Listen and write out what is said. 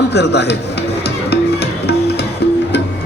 करत आहेत.